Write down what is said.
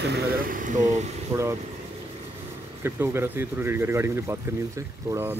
मिलना ज़रा, तो थोड़ा क्रिप्टो वगैरह से थोड़ा रिगार्डिंग मुझे बात करनी है उनसे थोड़ा।